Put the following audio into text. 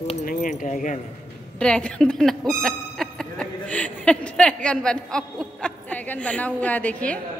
नहीं है, ड्रैगन है। ड्रैगन बना हुआ है। ड्रैगन बना हुआ, ड्रैगन बना हुआ है। देखिए।